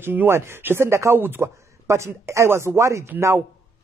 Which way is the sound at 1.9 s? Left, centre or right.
Right.